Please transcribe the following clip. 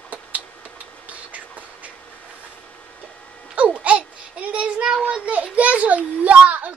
Oh, and there's a lot of